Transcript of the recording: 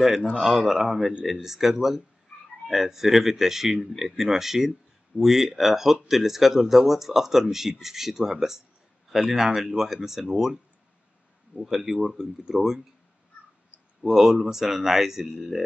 ان أنا أقدر اعمل ال schedule في Revit 2022 واحط ال schedule دوت في أكتر من sheet، مش في sheet واحد بس. خلينا اعمل واحد مثلا wall وخليه working drawing، وأقول له مثلا أنا عايز.